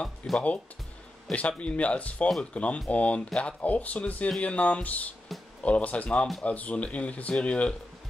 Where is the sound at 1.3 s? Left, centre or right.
Left.